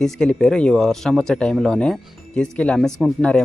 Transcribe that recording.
తీసుకెళ్ళిపోయారు. ఈ వర్షం వచ్చే టైంలోనే తీసుకెళ్ళి అమ్మేసుకుంటున్నారు.